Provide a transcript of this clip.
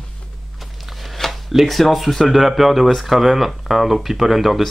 L'excellent Sous-sol de la peur de Wes Craven, hein, donc People Under the